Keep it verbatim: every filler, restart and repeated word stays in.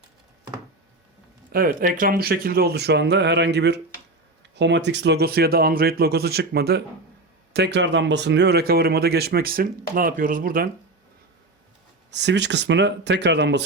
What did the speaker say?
Evet, ekran bu şekilde oldu şu anda. Herhangi bir Homatics logosu ya da Android logosu çıkmadı. Tekrardan basın diyor. Recovery moda geçmek için ne yapıyoruz buradan? Switch kısmını tekrardan basıyoruz.